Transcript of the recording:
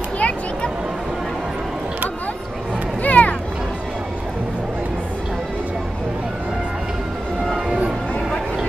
Here, Jacob. Almost. Yeah.